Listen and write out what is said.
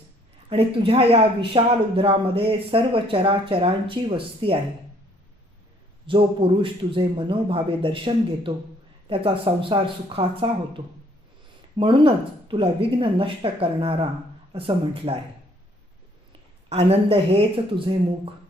आणि तुझ्या या विशाल उदरामध्ये सर्व चराचरांची वस्ती आहे. जो पुरुष तुझे मनोभावे दर्शन घेतो त्याचा संसार सुखाचा होतो. म्हणूनच तुला विघ्न नष्ट करणारा असं म्हटलं आहे. आनंद हेच तुझे मुख.